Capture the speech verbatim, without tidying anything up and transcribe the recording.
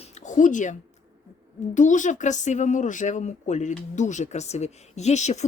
Худі дуже в красивому рожевому кольорі, дуже красивий. Є ще.